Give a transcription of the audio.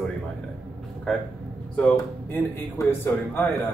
Sodium iodide, okay? So in aqueous sodium iodide,